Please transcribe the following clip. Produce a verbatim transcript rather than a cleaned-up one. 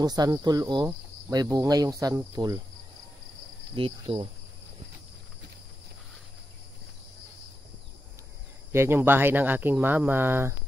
Yung santol oh, may bunga yung santol dito. Yan yung bahay ng aking mama.